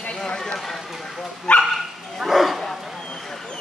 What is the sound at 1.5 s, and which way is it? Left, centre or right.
Dog, left.